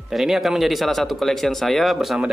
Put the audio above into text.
Dan ini akan menjadi salah satu collection saya bersama.